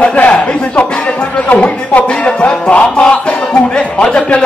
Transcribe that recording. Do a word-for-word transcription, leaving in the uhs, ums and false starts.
တဲ့မိတ်ဆွေရှော့ပြီးတဲ့ခိုင်းတော့ဝိတ်လေးပေါ်ပြီးတဲ့ဘက်ဘာမှစိတ်မပူနဲ့ ဘာချက်ပြ။